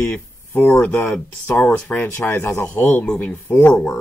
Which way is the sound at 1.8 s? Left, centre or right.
Left.